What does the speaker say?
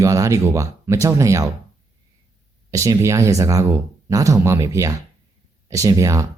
ရွာသားတွေကိုပါမကြောက်လန့်ရဘူး။အရှင်ဘုရားရဲ့စကားကိုနားထောင်ပါမယ်ဘုရား။အရှင်ဘုရား။